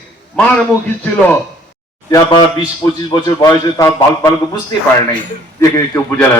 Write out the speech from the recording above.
মারমুখী ছিল। যে আবার 20-25 বছর বয়সে তার বালক বুঝতেই পারে নাই যে এখানে একটি উপজেলা।